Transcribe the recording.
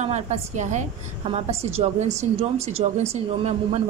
हमारे पास क्या है, हमारे पास Sjogren syndrome. Sjogren syndrome में अमूमन।